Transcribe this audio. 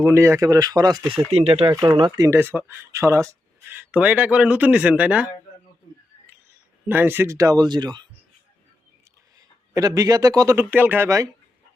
উনি একেবারে স্বরাজ দিছে, তিনটা ট্রাক্টর ওনার, তিনটাই স্বরাজ। তো ভাই, এটা একেবারে নতুন নিছেন, তাই না? 9600। এটা বিঘাতে কতটুকু তেল খায় ভাই?